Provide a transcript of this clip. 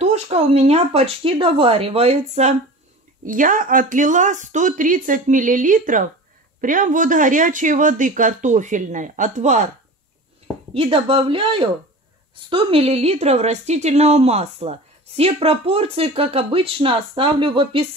Картошка у меня почти доваривается. Я отлила 130 миллилитров прям вот горячей воды картофельной, отвар. И добавляю 100 миллилитров растительного масла. Все пропорции, как обычно, оставлю в описании.